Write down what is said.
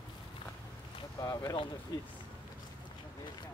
Hoppa, weer aan de fiets.